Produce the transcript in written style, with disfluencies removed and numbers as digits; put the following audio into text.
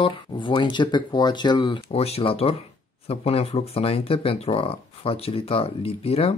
Voi începe cu acel oscilator. Să punem flux înainte pentru a facilita lipirea.